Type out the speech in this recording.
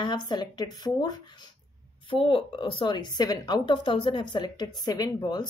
I have selected 7 out of 1000. I have selected 7 balls.